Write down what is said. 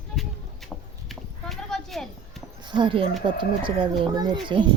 Sorry అండి, పచ్చిమిర్చి కాదు, ఎండుమిర్చి.